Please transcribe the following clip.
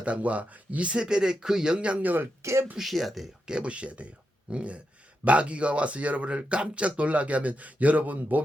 사단과 이세벨의 그 영향력을 깨부셔야 돼요. 깨부셔야 돼요. 예. 마귀가 와서 여러분을 깜짝 놀라게 하면 여러분 몸.